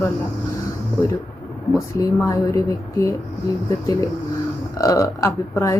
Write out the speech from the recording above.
ഒരു മുസ്ലിമായ ഒരു വ്യക്തിയെ ജീവിതത്തിൽ അഭിപ്രായ.